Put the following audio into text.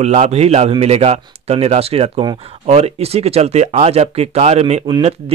लाभ ही लाभ मिलेगा कन्या राशि के जातकों। और इसी के चलते आज आपके कार्य में उन्नति।